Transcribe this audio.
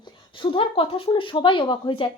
সুধার কথা শুনে সবাই অবাক হয়ে যায়।